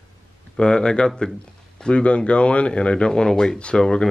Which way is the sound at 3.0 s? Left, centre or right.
Centre.